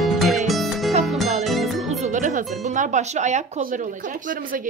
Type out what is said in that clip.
Evet, kaplumbağalarımızın uzuvları hazır. Bunlar baş ve ayak kolları olacak. Kabuklarımıza.